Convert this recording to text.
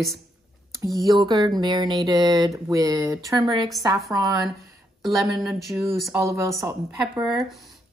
Yogurt marinated with turmeric, saffron, lemon juice, olive oil, salt, and pepper.